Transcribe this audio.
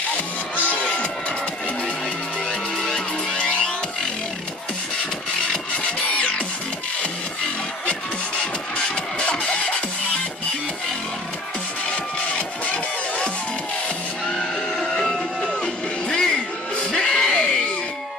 DJ.